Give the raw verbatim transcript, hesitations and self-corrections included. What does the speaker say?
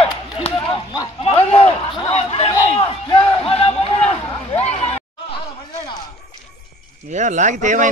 ఏ లాగితే ఏమైంది?